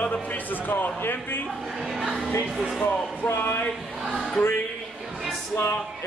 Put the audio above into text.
Another piece is called Envy. Piece is called Pride, Greed, Sloth,